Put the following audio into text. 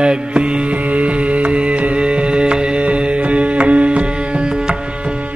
(no speech)